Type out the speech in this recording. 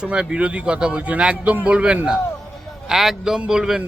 সময় বিরোধী কথা বলছেন, একদম বলবেন না, একদম বলবেন।